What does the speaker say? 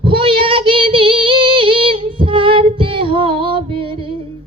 হই একদিন ছাড়তে হবে রে।